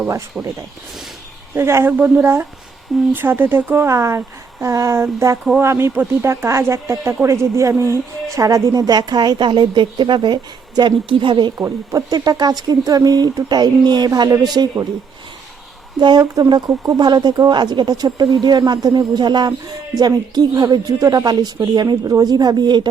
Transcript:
Wash করে দেয়। তো যাই হোক বন্ধুরা, সাথে থেকো আর দেখো, আমি প্রতিটা কাজ একটা একটা করে যদি আমি সারাদিনে দেখাই তাহলে দেখতে পাবে যে আমি কিভাবে করি। প্রত্যেকটা কাজ কিন্তু আমি একটু টাইম নিয়ে ভালোবেসেই করি। যাই হোক, তোমরা খুব খুব ভালো থেকো। আজকে একটা ছোট্ট ভিডিওর মাধ্যমে বুঝালাম যে আমি কীভাবে জুতোটা পালিশ করি। আমি রোজই ভাবি এটা।